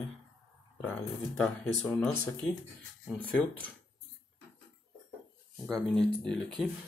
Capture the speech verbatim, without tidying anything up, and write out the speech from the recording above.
Para evitar ressonância aqui, um feltro. O gabinete dele aqui.